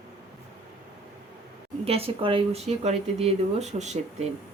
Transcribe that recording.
গ্যাসে কড়াই বসিয়ে কড়াইতে দিয়ে দেবো সর্ষের তেল।